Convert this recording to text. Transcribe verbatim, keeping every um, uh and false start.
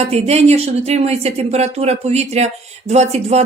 День, якщо дотримується температура повітря двадцять два.